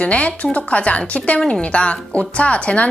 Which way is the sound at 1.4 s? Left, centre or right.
Centre.